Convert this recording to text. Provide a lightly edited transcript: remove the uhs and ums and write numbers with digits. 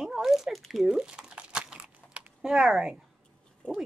Oh, these are cute. All right. Oh, we